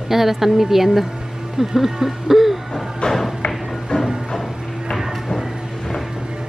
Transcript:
Ya se la están midiendo.